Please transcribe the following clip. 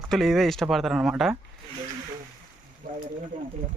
భక్తులు ఇవే ఇష్టపడతారు అనమాట.